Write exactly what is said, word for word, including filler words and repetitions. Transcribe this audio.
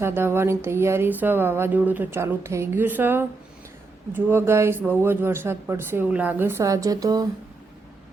વરસાદ આવવાની તૈયારી છે. વાવાઝોડું તો ચાલુ થઈ ગયું છે. જુઓ ગાઈસ, બહુ જ વરસાદ પડશે એવું લાગે છે આજે તો.